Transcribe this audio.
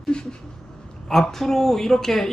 앞으로 이렇게.